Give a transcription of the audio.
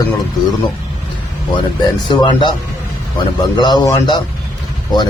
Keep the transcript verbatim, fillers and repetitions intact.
തീർന്നു. ഓന് ബെൻസ് വേണ്ട, ഓന് ബംഗ്ലാവ് വേണ്ട, ഓന്.